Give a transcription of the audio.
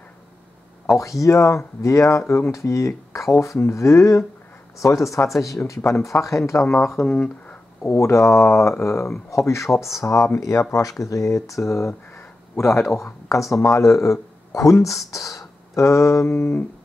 Auch hier, wer irgendwie kaufen will, sollte es tatsächlich irgendwie bei einem Fachhändler machen oder Hobbyshops haben Airbrush-Geräte oder halt auch ganz normale Kunst.